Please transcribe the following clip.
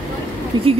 क्योंकि।